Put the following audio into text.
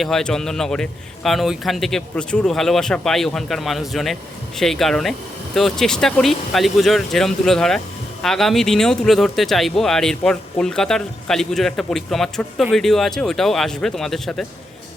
হয় চন্দননগরের, কারণ ওইখান থেকে প্রচুর ভালোবাসা পাই ওখানকার মানুষজনের, সেই কারণে। তো চেষ্টা করি কালী পুজোর যেরম তুলে ধরার, আগামী দিনেও তুলে ধরতে চাইবো। আর এরপর কলকাতার কালী পুজোর একটা পরিক্রমার ছোট্ট ভিডিও আছে, ওইটাও আসবে তোমাদের সাথে।